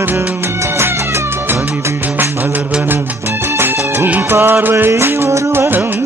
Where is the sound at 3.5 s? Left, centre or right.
Right.